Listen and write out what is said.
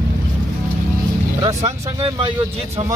र सँगसँगै म यो जित।